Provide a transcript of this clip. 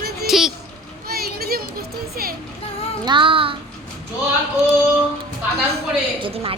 ঠিক। ইংরেজি মুখস্থ হয়েছে? না। জল ও কাদার উপরে। যদি।